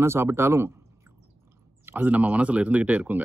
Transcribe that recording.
சாப்பிட்டாலும் அது நம்ம மனசுல இருந்துகிட்டே இருக்குங்க.